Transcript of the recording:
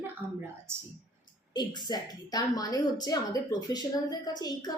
আমরা আছি। এক্স্যাক্টলি, তার মানে হচ্ছে আমাদের প্রফেশনালদের কাছে এই।